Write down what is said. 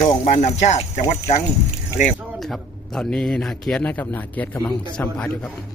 ทองบ้านน้ำชาติจังหวัดตรังเรียก ครับ ตอนนี้นาเกียรตินะครับนาเกียรติกำลังสัมภาษณ์อยู่ครับ